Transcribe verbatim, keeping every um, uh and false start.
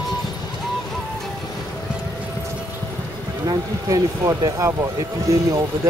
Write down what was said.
nineteen twenty-four, they have an epidemic over there.